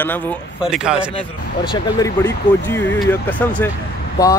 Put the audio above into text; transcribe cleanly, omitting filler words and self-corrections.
ना वो दिखा सके। और शक्ल मेरी बड़ी कोजी हुई हुई है कसम से।